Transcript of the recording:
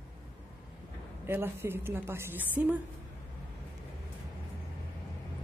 Ela fica aqui na parte de cima.